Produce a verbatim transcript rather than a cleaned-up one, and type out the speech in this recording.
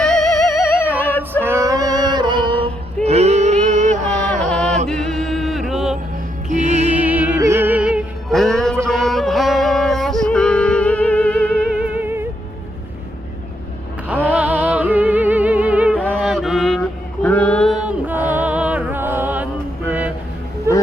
한 사람 대한으로 길이 보존하세. 가을 하늘 공활한데.